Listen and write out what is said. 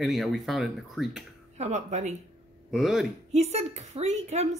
Anyhow, we found it in a creek. How about Buddy? Buddy. He said creek. I'm